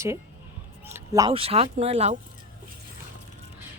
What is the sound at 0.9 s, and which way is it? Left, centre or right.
Speech, centre.